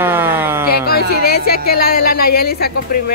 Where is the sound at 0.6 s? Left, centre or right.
Left.